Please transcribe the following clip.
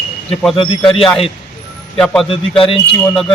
जे पदाधिकारी आहेत त्या पदाधिकाऱ्यांची व नगर.